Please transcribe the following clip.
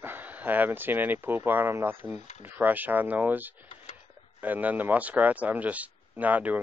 I haven't seen any poop on them, nothing fresh on those. And then the muskrats, I'm just not doing